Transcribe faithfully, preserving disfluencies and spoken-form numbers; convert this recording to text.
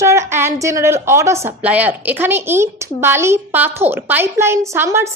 And general order supplier. এখানে ইট, বালি, পাথর, পাইপলাইন, সাবমার্সিবল।